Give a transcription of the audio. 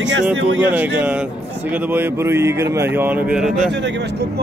Ikkisini tug'gan ekan. Sigirni bo'yi 1.20 yoni berida.